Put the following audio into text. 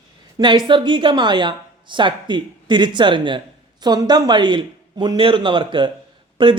നൈസർഗികമായ ശക്തി തിരിച്ചറിഞ്ഞ് സ്വന്തം വഴിയിൽ മുന്നേറുന്നവർക്ക്.